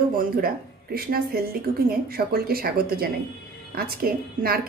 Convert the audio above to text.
বন্ধুরা, কৃষ্ণাস হেলদি কুকিংয়ে সকলকে স্বাগত জানাই। আজকে নারকেল।